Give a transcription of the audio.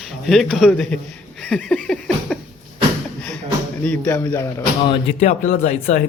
हे कळू दे. आणि इथे आम्ही जाणार आहोत. जिथे आपल्याला जायचं आहे.